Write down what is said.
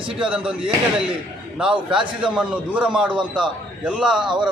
ಆದಂಥ ಒಂದು ಏರಿಯಾದಲ್ಲಿ ನಾವು ಫ್ಯಾಸಿಸಮನ್ನು ದೂರ ಮಾಡುವಂಥ ಎಲ್ಲ ಅವರ.